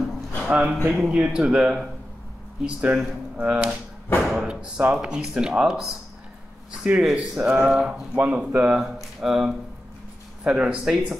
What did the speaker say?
I'm taking you to the eastern or southeastern Alps. Styria is one of the federal states of